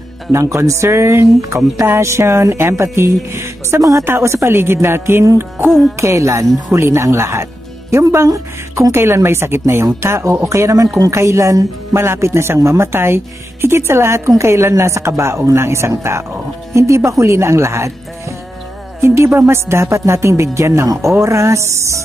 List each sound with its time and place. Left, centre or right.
0.3 s speech: right
4.0 s speech: right
12.0 s speech: right
18.9 s speech: right